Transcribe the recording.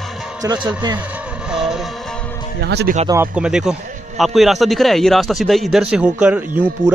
चलो चलते हैं और यहाँ से दिखाता हूँ आपको मैं। देखो आपको ये रास्ता दिख रहा है, ये रास्ता सीधा इधर से होकर यूं पूरा।